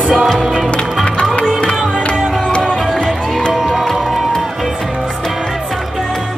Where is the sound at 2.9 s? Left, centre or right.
Centre.